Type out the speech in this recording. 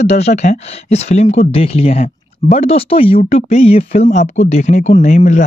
दर्शक हैं इस फिल्म को देख लिए हैं। बट दोस्तों यूट्यूब पे ये फिल्म आपको देखने को नहीं मिल रहा।